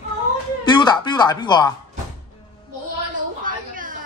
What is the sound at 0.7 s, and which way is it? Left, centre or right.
Speech, centre.